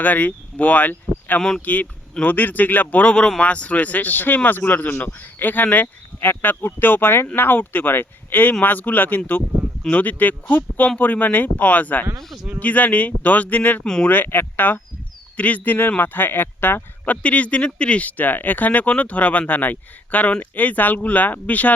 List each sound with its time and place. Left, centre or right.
0.0 s speech: left
1.4 s speech: centre
1.6 s speech: left
13.8 s speech: centre
14.1 s speech: left
17.2 s speech: left